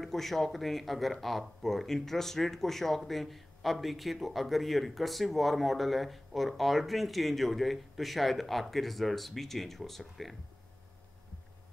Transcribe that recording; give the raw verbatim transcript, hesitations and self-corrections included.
को शॉक दें, अगर आप इंटरेस्ट रेट को शॉक दें। अब देखिए तो अगर ये रिकर्सिव वार मॉडल है और ऑर्डरिंग चेंज हो जाए तो शायद आपके रिजल्ट्स भी चेंज हो सकते हैं।